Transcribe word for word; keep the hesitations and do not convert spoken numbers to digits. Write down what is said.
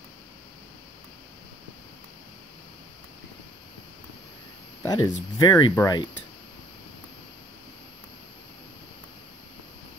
That is very bright.